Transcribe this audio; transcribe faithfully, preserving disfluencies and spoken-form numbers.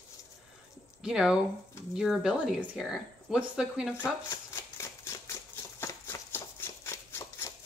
you know, your abilities here. What's the Queen of Cups?